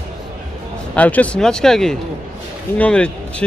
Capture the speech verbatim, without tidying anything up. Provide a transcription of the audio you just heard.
Ай чо снимать карди? Ин номер чи?